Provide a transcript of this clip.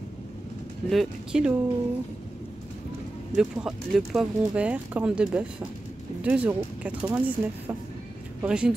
Le kilo. Le poivron vert, corne de bœuf, 2,99 €. Origine.